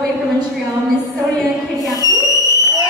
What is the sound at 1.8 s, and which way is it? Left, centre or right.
Whistle, left.